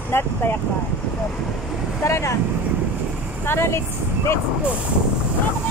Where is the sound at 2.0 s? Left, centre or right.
Left.